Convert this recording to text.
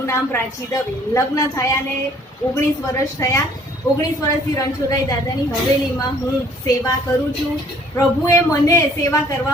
નામ પ્રાચી દવે. લગ્ન થયાને 19 વર્ષ થયા. 19 વર્ષથી રણછોડરાય દાદાની હવેલીમાં હું સેવા કરું છું. પ્રભુએ મને સેવા કરવા.